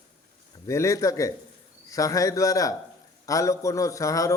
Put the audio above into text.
વહેલી તકે સહાય દ્વારા આ લોકોનો સહારો.